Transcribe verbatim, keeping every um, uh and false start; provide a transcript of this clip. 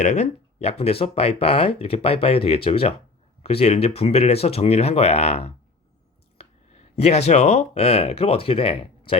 얘랑은 약분돼서 빠이빠이 이렇게 빠이빠이가 되겠죠. 그죠? 그래서 얘를 이제 분배를 해서 정리를 한 거야. 이해 가셔? 예. 그럼 어떻게 돼? 자,